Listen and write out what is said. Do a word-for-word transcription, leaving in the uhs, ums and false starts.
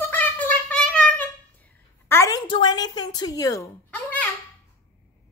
I didn't do anything to you.